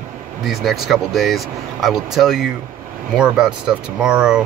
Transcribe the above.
These next couple days. I will tell you more about stuff tomorrow.